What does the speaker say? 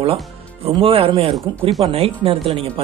ரொம்பவே அருமையாக இருக்கும். குறிப்பாக நைட் நேரத்தில் நீங்கள்.